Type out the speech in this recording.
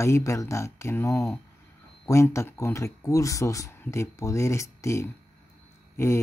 País, ¿verdad?, que no cuenta con recursos de poder.